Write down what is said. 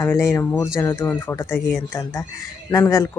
ಆಮೇಲೆ ಇನ್ನು ಮೂರು ಜನದ್ದು ಒಂದು ಫೋಟೋ ತೆಗಿ ಅಂತಂದ. ನನ್ಗೆ ಅಲ್ಲಿ.